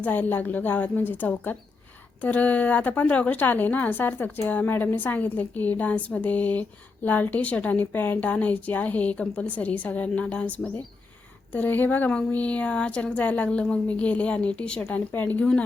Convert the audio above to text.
जायला लागलं गावात, म्हणजे चौकात. तर आता 15 ऑगस्ट आले ना, सार्थकच्या मॅडमने सांगितलं की डान्समध्ये लाल टी शर्ट आणि पॅन्ट आणायची आहे कंपल्सरी सगळ्यांना डान्समध्ये. तर हे बघा, मग मी अचानक जायला लागलं, मग मी गेले आणि टी शर्ट आणि पॅन्ट घेऊन.